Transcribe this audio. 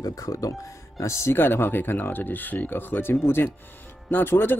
个可动。那膝盖的话，可以看到这里是一个合金部件。那除了这个。